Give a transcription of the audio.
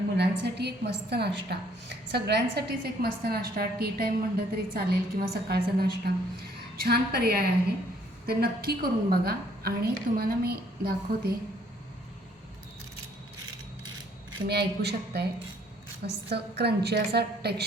मुलांसाठी एक मस्त नाश्ता, सगळ्यांसाठीच एक मस्त नाश्ता, टी टाईम म्हटलं तरी चालेल किंवा सकाळचा नाश्ता, छान पर्याय आहे. तर नक्की करून बघा. आणि तुम्हाला मी दाखवते, तुम्ही ऐकू शकताय, मस्त क्रंची असा टेक्स्चर.